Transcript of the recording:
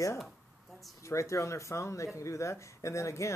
Yeah. That's It's right there on their phone. They can do that. And then again,